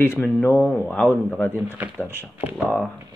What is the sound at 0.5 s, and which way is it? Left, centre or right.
Speech, centre.